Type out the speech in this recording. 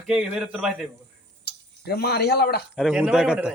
কে গেছে তোর ভাই দেবো। রে মারি হালা বড়া। আরে হুদা কথা।